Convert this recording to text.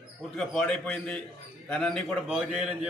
పూర్తిగా పాడైపోయింది. దాన్ని కూడా బాగు చేయాలని.